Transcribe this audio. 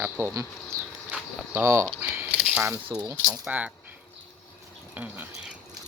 ครับผม แล้วก็ ความสูงของปาก